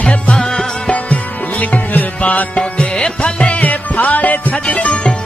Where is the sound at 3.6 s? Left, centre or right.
Left.